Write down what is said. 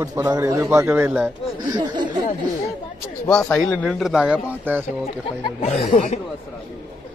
பண்ணாங்கன்னு எதிர்பார்க்கவே இல்லை. சும்மா சைடில் நின்றுருந்தாங்க, பார்த்தேன். சரி ஓகே ஃபைன்.